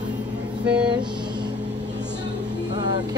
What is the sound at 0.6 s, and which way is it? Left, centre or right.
Vehicle, centre.